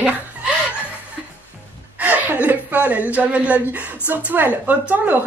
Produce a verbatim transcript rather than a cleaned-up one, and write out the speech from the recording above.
Elle est folle, elle est jamais de la vie. Surtout elle, autant Laura.